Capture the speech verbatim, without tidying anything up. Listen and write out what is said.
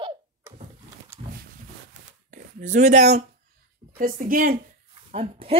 Okay, zoom it down. Pissed again. I'm pissed.